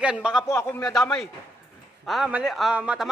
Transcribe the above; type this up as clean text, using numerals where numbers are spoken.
Baka po ako madamay. Mali, matama.